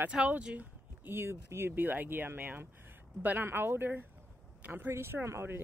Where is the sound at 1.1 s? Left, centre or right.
Right.